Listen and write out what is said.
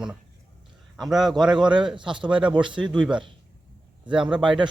না। আমরা ঘরে ঘরে স্বাস্থ্য বাড়িটা বসছি দুইবার, যে আমরা বাড়িটা।